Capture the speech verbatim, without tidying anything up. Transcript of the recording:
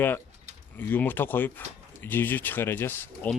Yumurta koyup civciv çıkaracağız.